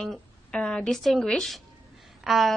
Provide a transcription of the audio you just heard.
Distinguished.